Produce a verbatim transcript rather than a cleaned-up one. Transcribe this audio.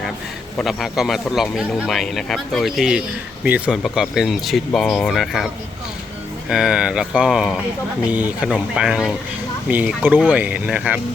ครับพลภาก็มาทดลองเมนูใหม่นะครับ โดยที่มีส่วนประกอบเป็นชีสบอลนะครับ อ่าแล้วก็ มีขนมปัง มีกล้วยนะครับ